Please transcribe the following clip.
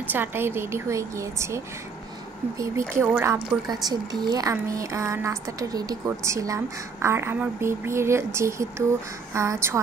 চাটাই রেডি হয়ে গিয়েছে। বেবিকে ওর আব্বুর কাছে দিয়ে আমি নাস্তাটা রেডি করছিলাম। আর আমার বেবির যেহেতু 6